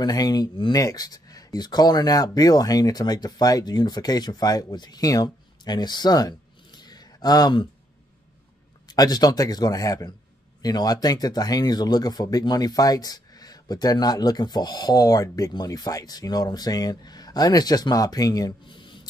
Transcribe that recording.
Haney next. He's calling out Bill Haney to make the fight, the unification fight with him and his son. I just don't think it's going to happen. You know, I think that the Haneys are looking for big money fights, but they're not looking for hard big money fights. You know what I'm saying? And it's just my opinion.